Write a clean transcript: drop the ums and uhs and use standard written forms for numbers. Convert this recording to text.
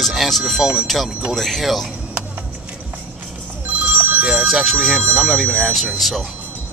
Just answer the phone and tell him to go to hell. Yeah, it's actually him, and I'm not even answering, so.